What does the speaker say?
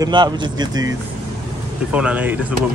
If not, we just get these. The $4.98. This is what.